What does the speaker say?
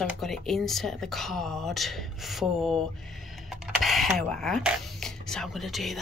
So I've got to insert the card for power. So I'm going to do that.